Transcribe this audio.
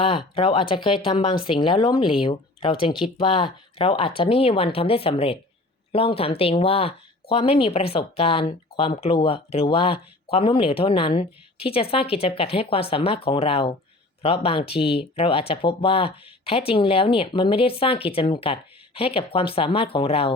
เราอาจจะเคยทำบางสิ่งแล้วล้มเหลว เราจึงคิดว่าเราอาจจะไม่มีวันทำได้สำเร็จ ลองถามตัวเองว่า ความไม่มีประสบการณ์ ความกลัว หรือว่าความล้มเหลวเท่านั้น ที่จะสร้างขีดจำกัดให้ความสามารถของเรา เพราะบางทีเราอาจจะพบว่าแท้จริงแล้วเนี่ยมันไม่ได้สร้างขีดจำกัดให้กับความสามารถของเรา